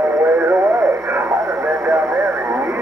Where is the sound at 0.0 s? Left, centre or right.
Right.